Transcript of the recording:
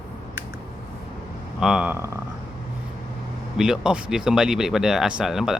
Bila off dia kembali balik pada asal, nampak tak?